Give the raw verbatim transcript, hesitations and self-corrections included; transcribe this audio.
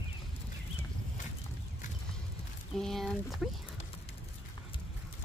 And three.